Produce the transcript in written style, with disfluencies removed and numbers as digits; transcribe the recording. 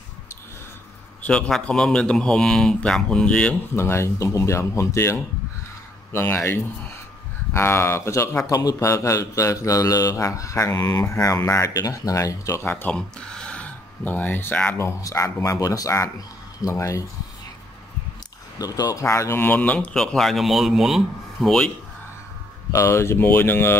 ចកខ្លាធំនោះមានទំហំ5ហ៊ុនជាងហ្នឹងហើយទំហំ5ហ៊ុនជាងហ្នឹងហើយ។ អើកញ្ចក់ខ្លាធំគឺប្រើលើខាងមហាអំណាចចឹងហ្នឹងហើយ។ កញ្ចក់ខ្លាធំហ្នឹងហើយស្អាតបងស្អាតប្រហែលបងស្អាតហ្នឹងហើយ។ ដូចកញ្ចក់ខ្លាខ្ញុំមុនហ្នឹងកញ្ចក់ខ្លាខ្ញុំមុនមួយជាមួយនឹង